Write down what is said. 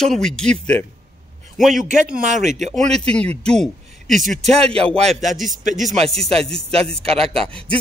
We give them. When you get married, the only thing you do is you tell your wife that this my sister is this, has this character. This.